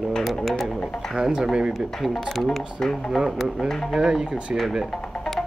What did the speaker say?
No, not really. My hands are maybe a bit pink too still. No, not really. Yeah, you can see it a bit.